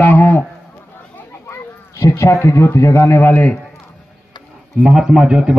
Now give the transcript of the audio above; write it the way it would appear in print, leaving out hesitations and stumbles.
हूं शिक्षा की ज्योत जगाने वाले महात्मा ज्योतिबा।